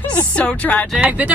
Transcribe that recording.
So tragic. I've been there.